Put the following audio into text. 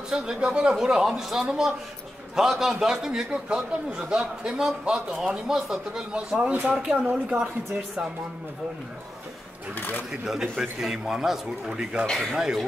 Ղեկավարը, որը հանդիսանում է քաղաքական դաշտում երկրորդ քաղաքական ուժը, դա թեման փակ է, անիմաստ է տվել մասին։ Պարոն Ծառուկյան, օլիգարխի ձեր սահմանումը ո՞րն է։ Օլիգարխի դա դու պետք է իմանաս, որ օլիգարխը նա է,